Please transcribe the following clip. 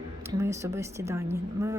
Мої особисті дані. Ми